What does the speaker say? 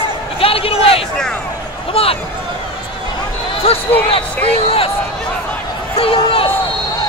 We gotta get away. Come on. First move X, free your wrist. Free your wrist.